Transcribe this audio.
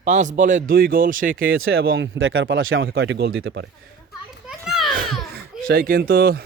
5 বলে 2 গোল সে খেয়েছে এবং দেখার পালা সে আমাকে কয়টি গোল দিতে পারে। সেই কিন্তু।